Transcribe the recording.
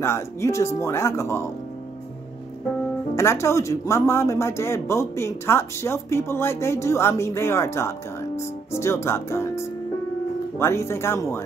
You just want alcohol. And I told you, my mom and my dad both being top shelf people like they do, I mean, they are top guns. Still top guns. Why do you think I'm one?